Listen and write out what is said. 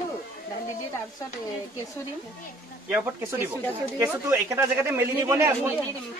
ঢালি দি তাৰপিছত কেঁচু দিম। ইয়াৰ ওপৰত কেঁচু দিব। কেঁচুটো একেটা জেগাতে মেলি দিব নে? মেলি দিম।